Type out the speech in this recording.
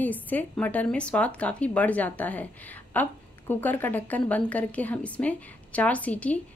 इससे मटर में स्वाद काफ़ी बढ़ जाता है। अब कुकर का ढक्कन बंद करके हम इसमें 4 सीटी।